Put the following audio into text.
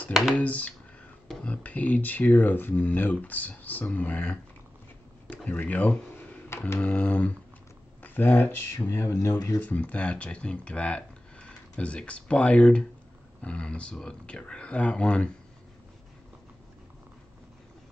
There is a page here of notes somewhere. Here we go. Thatch, we have a note here from Thatch. I think that has expired. So we'll get rid of that one.